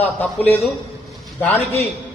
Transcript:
తప్పు లేదు. దానికి.